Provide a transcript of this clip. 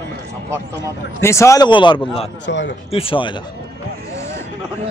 Neçə aylıq olar bunlar? 3 aylıq. 3 aylıq.